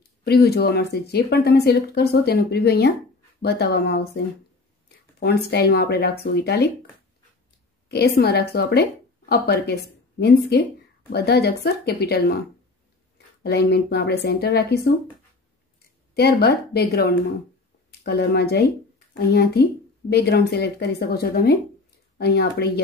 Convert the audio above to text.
Preview જોવા મળશે. જે પણ તમે સિલેક્ટ કરશો તેનું પ્રિવ્યૂ અહીંયા બતાવવામાં આવશે. ફોન્ટ સ્ટાઇલમાં આપણે રાખશું ઇટાલિક, કેસમાં રાખશું આપણે upper case, means કે બધા જ અક્ષર કેપિટલમાં. અલાઇનમેન્ટમાં આપણે સેન્ટર રાખીશું. ત્યારબાદ બેકગ્રાઉન્ડમાં કલરમાં જઈ અહીંયાથી બેકગ્રાઉન્ડ સિલેક્ટ કરી શકો છો તમે. અહીંયા આપણે.